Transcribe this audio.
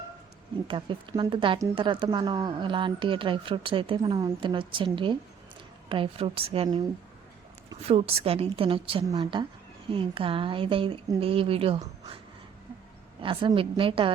ఇంకా fifth month దాటిన తర్వాత మనం ఎలాంటి డ్రై ఫ్రూట్స్ అయితే మనం తినొచ్చండి. డ్రై ఫ్రూట్స్ కానీ ఫ్రూట్స్ కానీ తినొచ్చు అనమాట. ఇంకా ఇదే ఈ వీడియో. అసలు మిడ్ నైట్.